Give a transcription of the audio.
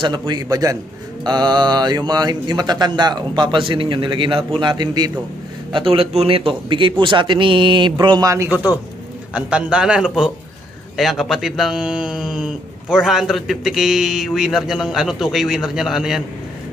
Na po yung iba dyan. Yung matatanda, kung papansin ninyo, nilagay na po natin dito. At tulad po nito, bigay po sa atin ni Bro Manigo to. Ang tanda na, ano po. Ayan, kapatid ng 450K winner niya ng ano, 2K winner niya ng ano yan.